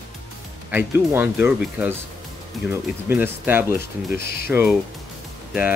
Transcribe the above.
I do wonder because, you know, it's been established in the show that